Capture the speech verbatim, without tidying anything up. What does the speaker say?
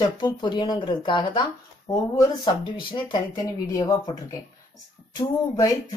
ஸ்டெப்பும் புரியணுங்கிறதுக்காக தான் ஒவ்வொரு சப்டிவிஷனையும் தனித்தனி வீடியோவாக போட்டிருக்கேன். Two by.